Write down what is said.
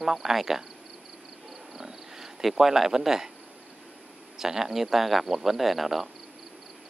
Móc ai cả. Thì quay lại vấn đề, chẳng hạn như ta gặp một vấn đề nào đó.